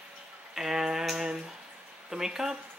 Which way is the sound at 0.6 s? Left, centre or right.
Centre.